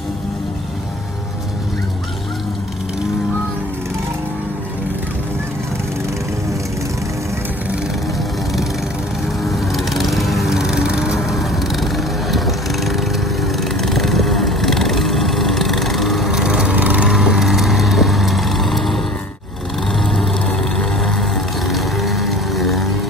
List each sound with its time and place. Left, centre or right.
9.4 s lawn mower: centre
11.2 s vehicle: centre
16.7 s vehicle: right
17.0 s vehicle: centre
20.4 s a sound: centre